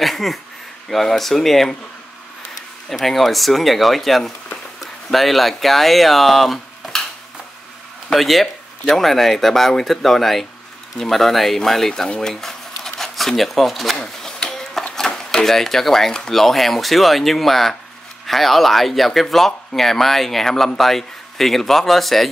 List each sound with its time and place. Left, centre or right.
0.0 s speech: centre
2.9 s speech: centre
8.1 s speech: centre
14.0 s a sound: centre
15.0 s speech: centre